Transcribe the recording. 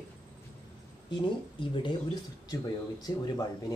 ഇനി ഇവിടെ ഒരു സ്വിച്ച് ഉപയോഗിച്ച് ഒരു ബൾബിനെ